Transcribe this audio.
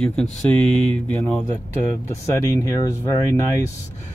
You can see, you know, that the setting here is very nice.